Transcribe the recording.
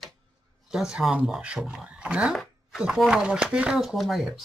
Das haben wir schon mal, ne? Das brauchen wir aber später, das brauchen wir jetzt.